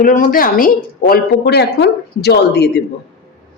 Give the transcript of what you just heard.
এগুলোর মধ্যে আমি অল্প করে এখন জল দিয়ে দেব।